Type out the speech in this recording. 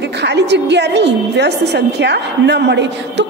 કે ખાલી જગ્યાની વ્યસ્ત સંખ્યા ન મળે. તો